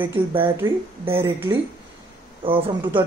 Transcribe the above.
Vehicle battery directly from 230.